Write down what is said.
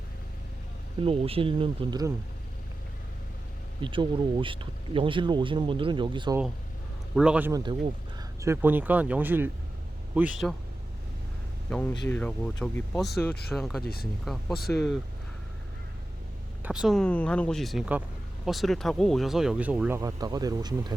일로 오시는 분들은 이쪽으로 영실로 오시는 분들은 여기서 올라가시면 되고, 저기 보니까 영실 보이시죠? 영실이라고 저기 버스 주차장까지 있으니까, 버스 탑승하는 곳이 있으니까 버스를 타고 오셔서 여기서 올라갔다가 내려오시면 되는.